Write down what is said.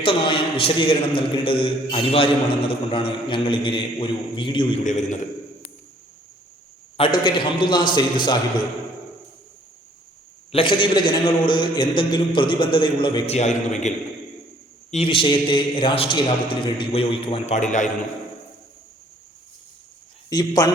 വ്യക്തമായ വിശദീകരണം നൽകേണ്ടത് അനിവാര്യമാണെന്നത് കൊണ്ടാണ് ഞങ്ങളിങ്ങനെ ഒരു വീഡിയോയിലൂടെ വരുന്നത്. അഡ്വക്കേറ്റ് ഹംദുള്ള സയ്യിദ് സാഹിബ് ലക്ഷദ്വീപിലെ ജനങ്ങളോട് എന്തെങ്കിലും പ്രതിബദ്ധതയുള്ള വ്യക്തിയായിരുന്നുവെങ്കിൽ ഈ വിഷയത്തെ രാഷ്ട്രീയ ലാഭത്തിന് വേണ്ടി ഉപയോഗിക്കുവാൻ പാടില്ലായിരുന്നു. ഈ